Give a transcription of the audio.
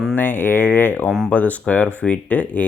179 square feet.